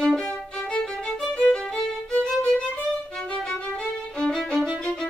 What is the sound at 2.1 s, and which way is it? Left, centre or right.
Music, left.